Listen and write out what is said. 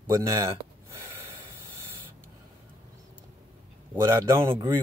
But now, what I don't agree